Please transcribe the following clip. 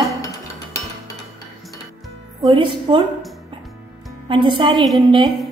ഒരു സ്പൂൺ പഞ്ചസാര ഇടുന്നുണ്ട്.